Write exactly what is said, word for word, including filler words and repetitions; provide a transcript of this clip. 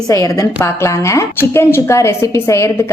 செய்யறதுன்னு பார்க்கலாங்க. சிக்கன் சுக்கா ரெசிபி செய்யறதுக்கு.